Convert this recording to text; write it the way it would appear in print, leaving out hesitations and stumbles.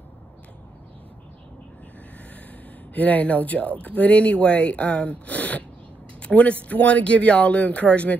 It ain't no joke. But anyway, I want to give y'all a little encouragement.